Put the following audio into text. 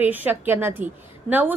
શક્ય નથી. નવું.